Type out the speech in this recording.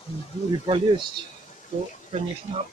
С дури полезть, то, конечно,